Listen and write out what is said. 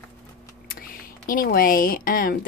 Anyway,